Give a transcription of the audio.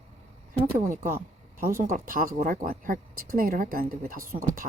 생각해보니까 다섯 손가락 다 그걸 할 거, 치크네일을 할 게 아닌데 왜 다섯 손가락 다.